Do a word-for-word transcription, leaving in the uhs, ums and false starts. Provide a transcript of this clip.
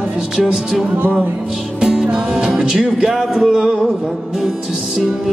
Is just too much, but you've got the love I need to see me.